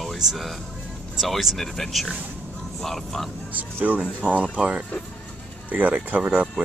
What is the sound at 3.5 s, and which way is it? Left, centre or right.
Speech, right.